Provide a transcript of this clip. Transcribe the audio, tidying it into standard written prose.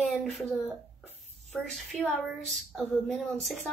And for the first few hours of a minimum 6